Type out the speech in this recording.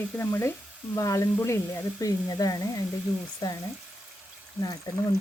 നമ്മൾ വാളൻപുളി ഇല്ലേ, അത് പിഴിഞ്ഞതാണ്, അതിന്റെ ജ്യൂസാണ്. നാട്ടിൽ നിന്ന്.